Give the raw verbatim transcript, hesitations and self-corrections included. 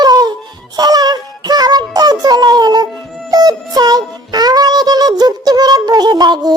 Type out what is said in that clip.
শালা খাবারটাও চলে গেল। তুই চাই আবার এখানে যুক্তি করে বসে থাকি।